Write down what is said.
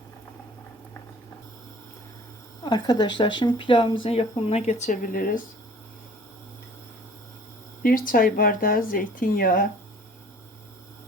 Arkadaşlar, şimdi pilavımızın yapımına geçebiliriz. 1 çay bardağı zeytinyağı.